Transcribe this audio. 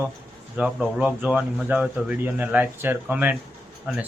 જો આપણો વ્લોગ જોવાની મજા આવે તો વિડીયોને like, share, comment અને